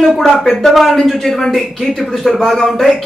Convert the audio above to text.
కూడా పెద్దవాళ్ళ నుంచి వచ్చేటువంటి కీర్తి ప్రతిష్టలు బాగా ఉంటాయి.